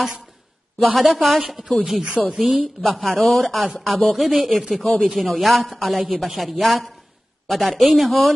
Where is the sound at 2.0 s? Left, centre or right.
Right.